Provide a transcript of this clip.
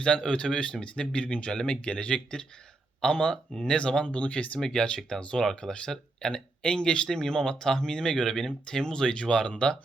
Yüzden ÖTV üst limitinde bir güncelleme gelecektir. Ama ne zaman bunu kestirmek gerçekten zor arkadaşlar. Yani en geç demeyeyim ama tahminime göre benim Temmuz ayı civarında.